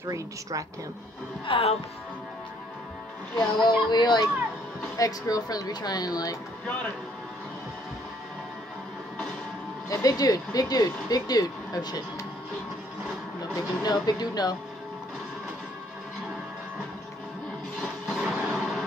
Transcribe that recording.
3, distract him. Ow. Yeah, well, we, like, ex-girlfriends be trying to, like... Got it. Hey, big dude, big dude, big dude. Oh, shit. No, big dude, no, big dude, no.